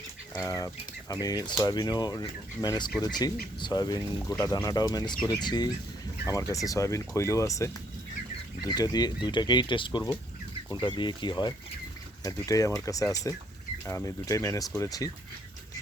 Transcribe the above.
আমি সয়াবিনও ম্যানেজ করেছি, সয়াবিন গোটা দানাটাও ম্যানেজ করেছি। আমার কাছে সয়াবিন খৈলেও আছে। দুইটা দিয়ে দুইটাকেই টেস্ট করব, কোনটা দিয়ে কি হয়। হ্যাঁ, দুটাই আমার কাছে আছে, আমি দুটাই ম্যানেজ করেছি।